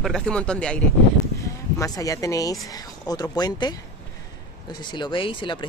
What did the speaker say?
Porque hace un montón de aire. Más allá tenéis otro puente. No sé si lo veis, si lo apreciáis.